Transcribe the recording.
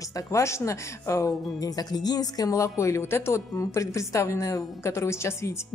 Простоквашино, я не знаю, княгининское молоко или вот это вот представленное, которое вы сейчас видите.